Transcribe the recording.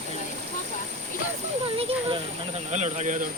ಸಣ್ಣ ಸಣ್ಣ ಅಲ್ಲಿ ನೋಡು, ಹಾಗೆ ಅದು.